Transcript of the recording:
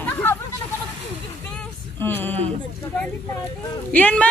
Yan, ma.